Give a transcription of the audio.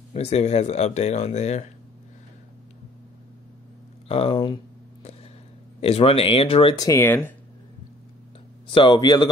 Let me see if it has an update on there. It's running Android 10. So if you look